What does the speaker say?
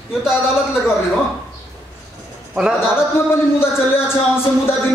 यो त अदालतले गर्ने हो। अदालतमा पनि मुद्दा चलिरहेको छ, अंश मुद्दा।